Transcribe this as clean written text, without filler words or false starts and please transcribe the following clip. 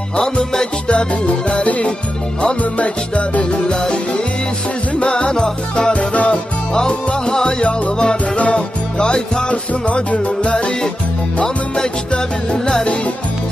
Hanı məktəb illəri, hanı məktəb illəri, sizi mən axtarıram, Allaha yalvarıram, qaytarsın o günləri, hanı məktəb illəri.